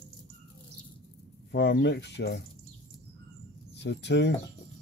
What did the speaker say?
For our mixture. So 2.